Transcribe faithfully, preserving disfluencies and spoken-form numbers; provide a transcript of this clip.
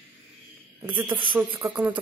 Где-то в шоке, как оно так.